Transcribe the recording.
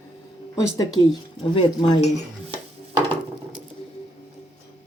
Ось такий вид має.